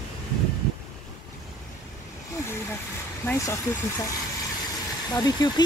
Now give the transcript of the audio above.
Oh, they have nice office inside. Barbecue.